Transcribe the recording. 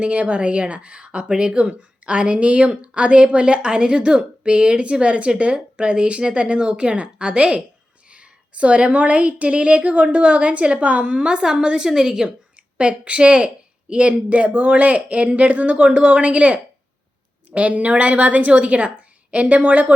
എന്നിങ്ങനെ പറയുകയാണ്. അപ്പോഴേക്കും അനന്യയും അതേപോലെ അനിരുദ്ധും പേടിച്ച് വിറച്ചിട്ട് പ്രതീഷിനെ തന്നെ നോക്കുകയാണ്. അതെ, സ്വരമോളെ ഇറ്റലിയിലേക്ക് കൊണ്ടുപോകാൻ ചിലപ്പോൾ അമ്മ സമ്മതിച്ചെന്നിരിക്കും. പക്ഷേ എന്റെ മോളെ എന്റെ അടുത്തുനിന്ന് കൊണ്ടുപോകണമെങ്കിൽ എന്നോട് അനുവാദം ചോദിക്കണം. എന്റെ മോളെ.